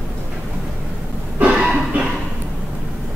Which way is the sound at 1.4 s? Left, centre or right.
Centre.